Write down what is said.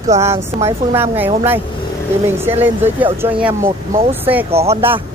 Cửa hàng xe máy Phương Nam ngày hôm nay thì mình sẽ lên giới thiệu cho anh em một mẫu xe của Honda.